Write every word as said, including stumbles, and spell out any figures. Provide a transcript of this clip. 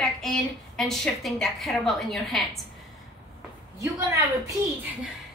Back in and shifting that kettlebell in your hands. You're gonna repeat.